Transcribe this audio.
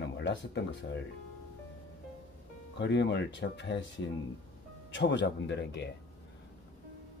몰랐었던 것을 그림을 접하신 초보자분들에게.